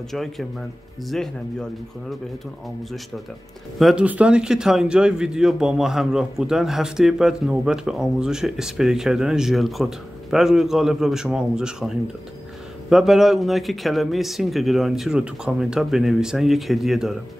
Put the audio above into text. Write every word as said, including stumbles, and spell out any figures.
جایی که من ذهنم یاری می‌کنه رو بهتون آموزش دادم. و دوستانی که تا اینجای ویدیو با ما همراه بودن، هفته بعد نوبت به آموزش اسپری کردن gel coat بر روی قالب را به شما آموزش خواهیم داد. و برای اونایی که کلمه سینک گرانیتی رو تو کامنت ها بنویسن یک هدیه دارم.